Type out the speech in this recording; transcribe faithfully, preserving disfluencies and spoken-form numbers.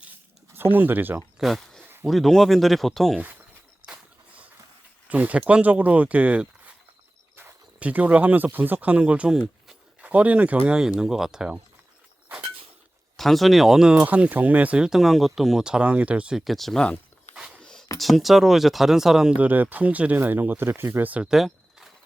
소문들이죠. 그러니까 우리 농업인들이 보통 좀 객관적으로 이렇게 비교를 하면서 분석하는 걸 좀 꺼리는 경향이 있는 것 같아요. 단순히 어느 한 경매에서 일 등한 것도 뭐 자랑이 될 수 있겠지만, 진짜로 이제 다른 사람들의 품질이나 이런 것들을 비교했을 때.